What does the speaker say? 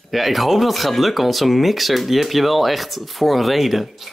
Ja, ik hoop dat het gaat lukken, want zo'n mixer die heb je wel echt voor een reden.